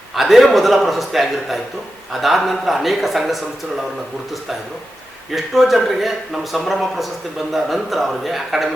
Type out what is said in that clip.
ಅದೇ ಮೊದಲ ಪ್ರಶಸ್ತಿ ಆಗಿರ್ತಾ ಇತ್ತು. ಅದಾದ ನಂತರ ಅನೇಕ ಸಂಘ ಸಂಸ್ಥೆಗಳು ಅವ್ರನ್ನ ಗುರುತಿಸ್ತಾ ಇದ್ರು. ಎಷ್ಟೋ ಜನರಿಗೆ ನಮ್ಮ ಸಂಭ್ರಮ ಪ್ರಶಸ್ತಿ ಬಂದ ನಂತರ ಅವರಿಗೆ ಅಕಾಡೆಮಿ.